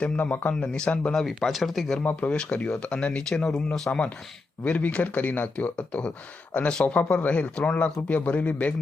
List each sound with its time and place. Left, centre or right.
0.0 s speech: left
1.1 s speech: centre
2.0 s speech: left
4.6 s speech: left